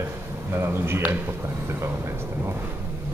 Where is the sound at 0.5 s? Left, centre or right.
Right.